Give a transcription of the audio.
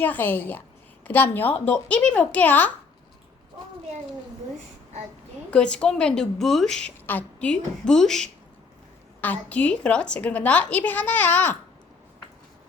Oreilles. 그 다음요. 너 입이 몇 개야? Combien de bouches as-tu? 그렇지. Combien de bouches as-tu? Bouches as-tu? 그렇지. 그러니까 나 입이 하나야.